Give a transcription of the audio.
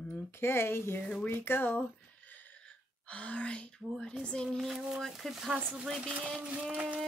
Okay, here we go. All right, what is in here? What could possibly be in here?